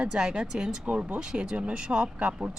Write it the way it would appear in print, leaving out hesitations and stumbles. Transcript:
জায়গা চেঞ্জ করব, সেজন্য সব কাপড়।